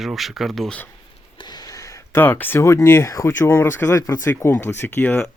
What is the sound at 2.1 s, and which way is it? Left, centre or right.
Speech, left.